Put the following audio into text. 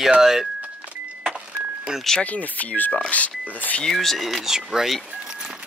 When I'm checking the fuse box, the fuse is right